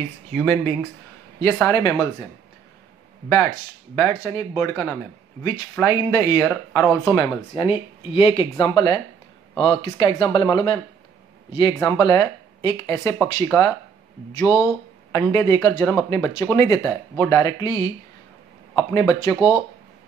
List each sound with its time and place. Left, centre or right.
0.3 s speech: centre
3.3 s speech: centre